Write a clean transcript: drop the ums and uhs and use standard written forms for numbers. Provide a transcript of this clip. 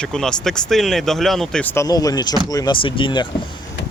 У нас текстильний, доглянутий, встановлені чохли на сидіннях.